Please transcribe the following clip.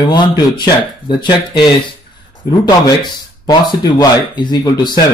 We want to check. The check is root of x positive y is equal to 7.